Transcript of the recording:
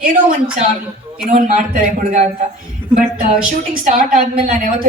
ಏನೋ ಒಂದು ಚಾರ್ಮ್, ಏನೋ ಒಂದು ಮಾಡ್ತಾರೆ ಹುಡುಗ ಅಂತ. But shooting start ಆದ್ಮೇಲೆ ನಾನು ಯಾವತ್ತೂ.